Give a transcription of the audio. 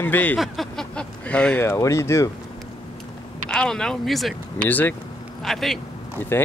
B. Hell yeah. What do you do? I don't know. Music. Music? I think. You think?